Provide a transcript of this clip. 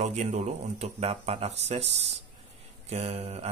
Login dulu untuk dapat akses ke.